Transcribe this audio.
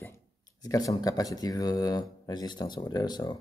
It's got some capacitive resistance over there, so.